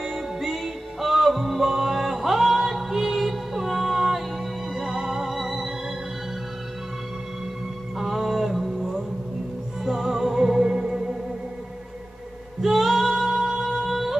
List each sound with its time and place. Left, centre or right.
0.0 s music: centre
8.0 s music: centre
12.6 s female singing: centre